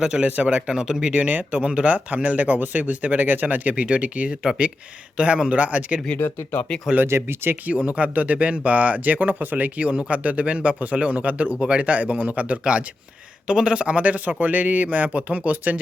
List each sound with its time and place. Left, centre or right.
0.0 s speech: centre
1.1 s speech: right
6.1 s speech: left
7.1 s speech: right
7.9 s speech: right